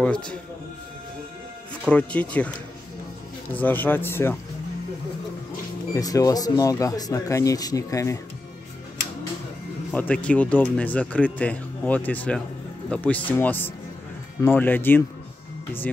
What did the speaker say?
Вот. Вкрутить их, зажать все, если у вас много с наконечниками. Вот такие удобные, закрытые. Вот если, допустим, у вас 0,1.